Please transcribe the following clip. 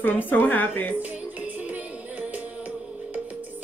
I'm so happy.